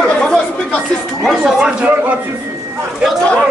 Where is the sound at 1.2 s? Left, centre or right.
Centre.